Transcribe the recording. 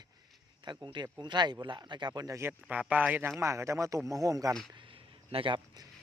ทางกรุงเทพกรุงไทยพุ่นละนะครับเพิ่นอยากเฮ็ดป่าป่าเฮ็ดหยังมากก็จะมาตุ่มมาโฮมกัน นะครับ